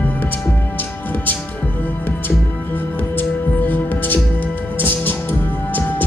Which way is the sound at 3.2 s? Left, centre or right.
Left.